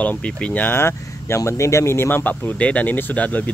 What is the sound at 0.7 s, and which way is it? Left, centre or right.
Speech, left.